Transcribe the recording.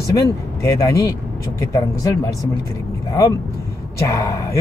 대단히 좋겠다는 것을 말씀을 드립니다. 자.